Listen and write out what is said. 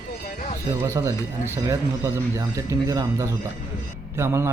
सहवासात आली. आणि सगळ्यात महत्त्वाचं म्हणजे आमच्या टीममध्ये रामदास होता, तो आम्हाला.